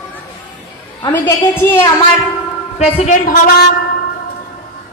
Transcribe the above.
আমি দেখেছি আমার প্রেসিডেন্ট হওয়া।